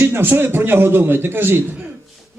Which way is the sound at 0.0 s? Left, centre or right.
Right.